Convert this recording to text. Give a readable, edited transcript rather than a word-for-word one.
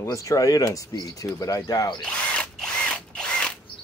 Let's try it on speed too, but I doubt it.